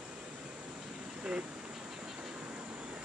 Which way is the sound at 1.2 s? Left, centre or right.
Right.